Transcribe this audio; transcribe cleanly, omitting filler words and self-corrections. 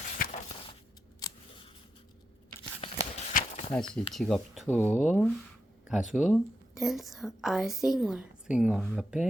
다시 직업 2 가수. 댄서, 아, singer. Singer 옆에.